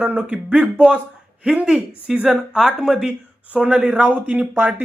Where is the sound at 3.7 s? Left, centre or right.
Right.